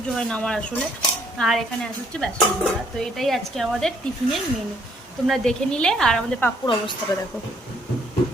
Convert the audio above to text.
হয় না আমার আসলে। আর এখানে আছে হচ্ছে বেসন বড়া। তো এটাই আজকে আমাদের টিফিনের মেনু, তোমরা দেখে নিলে। আর আমাদের পাপ্পুর অবস্থাটা দেখো।